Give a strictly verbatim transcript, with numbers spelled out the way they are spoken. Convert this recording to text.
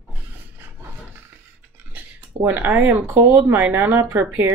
When I am cold, my nana prepares.